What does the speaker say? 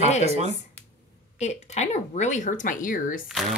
Pop this one? It kind of really hurts my ears.